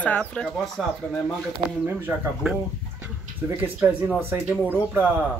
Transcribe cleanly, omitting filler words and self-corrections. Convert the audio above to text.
Safra. Acabou a safra, né? Manga como mesmo já acabou. Você vê que esse pezinho nosso aí demorou pra...